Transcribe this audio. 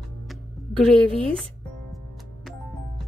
Gravies.